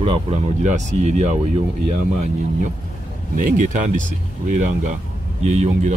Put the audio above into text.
Enkulaakulana ogira si eri awo ey'amaanyi ennyo, naye ng'etandise kubeera nga yeeyongera.